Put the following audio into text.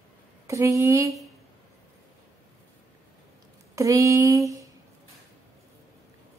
3 3.